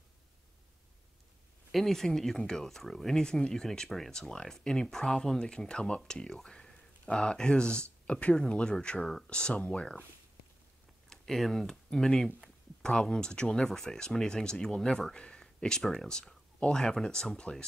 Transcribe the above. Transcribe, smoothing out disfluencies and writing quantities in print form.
Anything that you can go through, anything that you can experience in life, any problem that can come up to you, has appeared in literature somewhere. And many problems that you will never face, many things that you will never experience, all happen at some place.